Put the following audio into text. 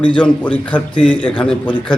20 জন পরীক্ষার্থী এখানে পরীক্ষা।